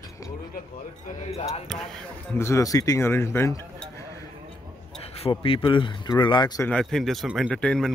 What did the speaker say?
This is a seating arrangement for people to relax, and I think there's some entertainment.